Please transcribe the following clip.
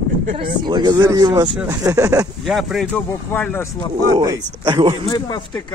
Красиво. Благодарим вас. Я приду буквально с лопатой, и мы повтыкаем.